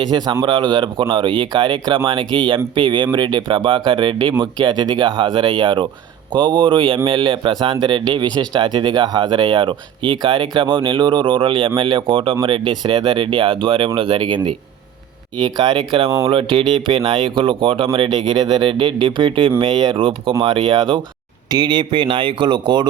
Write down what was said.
చేసి సంబరాలు జరుపుకున్నారు. ఈ కార్యక్రమానికి ఎంపీ వేమిరెడ్డి ప్రభాకర్ రెడ్డి ముఖ్య అతిథిగా హాజరయ్యారు. కోవూరు ఎమ్మెల్యే ప్రశాంత్ రెడ్డి విశిష్ట అతిథిగా హాజరయ్యారు. ఈ కార్యక్రమం నెల్లూరు రూరల్ ఎమ్మెల్యే కోటంరెడ్డి శ్రీధర్ రెడ్డి ఆధ్వర్యంలో జరిగింది. ఈ కార్యక్రమంలో టీడీపీ నాయకులు Kotamreddy Giridhar Reddy, deputy mayor Roop Kumar Yadav, TDP నాయకులు కోడు.